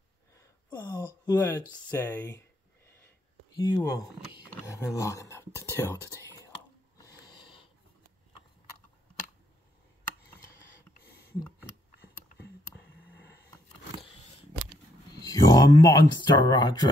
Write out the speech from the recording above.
Well, let's say you won't be living long enough to tell the tale. You're a monster, Roger.